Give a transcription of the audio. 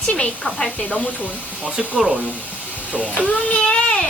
메이크업 할 때 너무 좋은. 어, 시끄러워, 이거. 좀. 조용히 해.